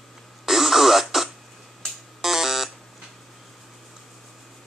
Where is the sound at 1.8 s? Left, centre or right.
Centre.